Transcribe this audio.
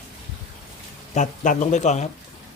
ตัดลงไปก่อนครับ